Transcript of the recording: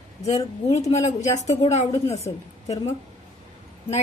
जर गूळ तुम्हाला जास्त गोड आवडत नसेल तर मग.